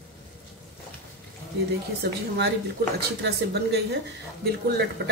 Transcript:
ये देखिए सब्जी हमारी बिल्कुल अच्छी तरह से बन गई है, बिल्कुल लटपटा।